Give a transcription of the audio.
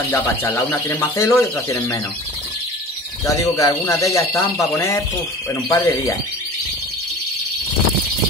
Ya para echarlas. Unas tienen más celo y otras tienen menos. Ya digo que algunas de ellas están para poner en un par de días.